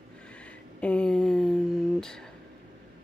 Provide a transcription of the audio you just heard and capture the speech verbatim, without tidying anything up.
And